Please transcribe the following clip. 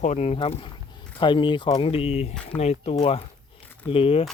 คนครับ ใครมีของดีในตัว หรือ